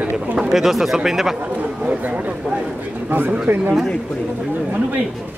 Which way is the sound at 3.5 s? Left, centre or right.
Right.